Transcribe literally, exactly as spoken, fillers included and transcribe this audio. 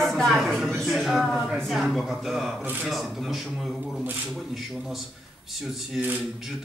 Да, і, е, Дуже багато Да, да, да. професій, тому що ми говоримо сьогодні, що у нас всі ці.